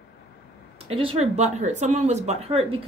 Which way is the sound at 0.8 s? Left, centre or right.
Right.